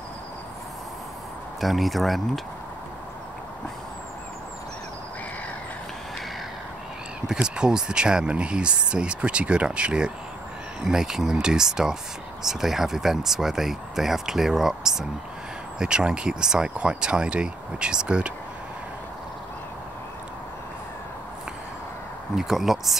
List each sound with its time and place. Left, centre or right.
1.6 s speech: centre
7.3 s speech: centre
22.3 s speech: centre